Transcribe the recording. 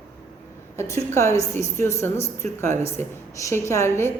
Ha, Türk kahvesi istiyorsanız Türk kahvesi. Şekerli.